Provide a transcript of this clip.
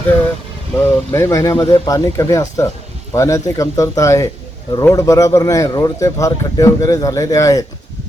मे महिन्यामध्ये पाणी कमी असतं, पाण्याची कमतरता आहे. रोड बराबर नाही, रोडचे फार खड्डे वगैरे झालेले आहेत.